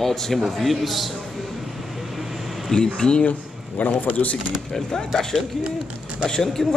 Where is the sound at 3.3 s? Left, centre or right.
Left.